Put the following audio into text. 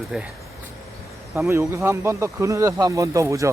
그러면 여기서 한 번 더 그늘에서 한 번 더 보죠.